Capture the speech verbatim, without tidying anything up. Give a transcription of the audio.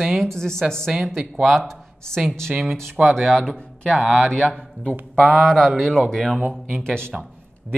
e sessenta e quatro centímetros quadrados, que é a área do paralelogramo em questão.